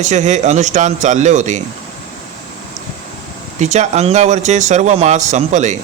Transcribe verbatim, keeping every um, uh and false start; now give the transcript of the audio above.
हे अनुष्ठान चालले होते. तिच्या अंगावरचे सर्व मांस संपले.